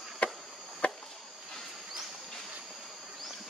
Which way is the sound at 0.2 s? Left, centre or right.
Left.